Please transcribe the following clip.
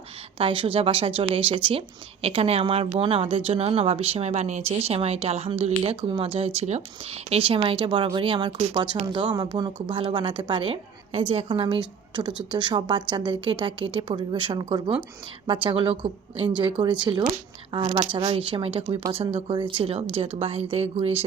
তাই সোজা বাসায় চলে এসেছি। এখানে আমার বোন আমাদের জন্য নবাবী সেমাই বানিয়েছে। সেমাইটা আলহামদুলিল্লাহ খুবই মজা হয়েছিল। এই সেমাইটা বরাবরই আমার খুবই পছন্দ, আমার বোনও খুব ভালো বানাতে পারে। এই যে এখন আমি ছোটো ছোটো সব বাচ্চাদেরকে এটা কেটে পরিবেশন করব। বাচ্চাগুলো খুব এনজয় করেছিল, আর বাচ্চারাও এই সেমাইটা খুবই পছন্দ করেছিল, যেহেতু বাইরে থেকে ঘুরে এসে।